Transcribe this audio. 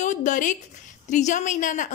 દરેક ત્રીજા મહિનાના.